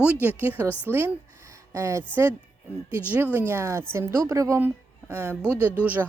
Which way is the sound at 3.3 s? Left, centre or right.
Right.